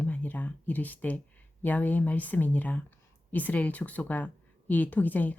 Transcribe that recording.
임하니라. 이르시되 야훼의 말씀이니라. 이스라엘 족속아, 이 토기장이.